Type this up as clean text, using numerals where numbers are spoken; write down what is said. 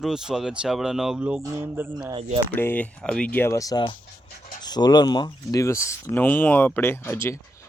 મિત્રો, સ્વાગત છે આપણા નવા બ્લોગની અંદર ને આજે આપણે આવી ગયા પાછા સોલરમાં. દિવસ નવમો આપણે આજે.